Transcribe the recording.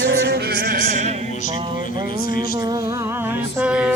Христе, Сину Божий, помилуй нас грішних. Господи.